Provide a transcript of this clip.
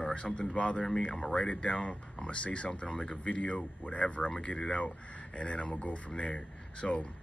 Or something's bothering me, I'm gonna write it down, I'm gonna say something, I'm gonna make a video, whatever, I'm gonna get it out, and then I'm gonna go from there. So.